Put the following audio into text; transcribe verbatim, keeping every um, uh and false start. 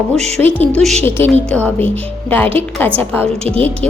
অবশ্যই কিন্তু সেঁকে নিতে হবে, ডাইরেক্ট কাঁচা পাউরুটি দিয়ে কেউ।